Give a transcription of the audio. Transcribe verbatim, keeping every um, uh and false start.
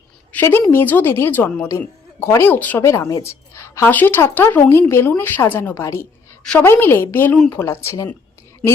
সেদিন মেজ দিদির জন্মদিন, ঘরে উৎসবের আমেজ, হাসি ঠাট্টা, রঙিন বেলুনের সাজানো বাড়ি, সবাই মিলে বেলুন ফোলাচ্ছিলেন।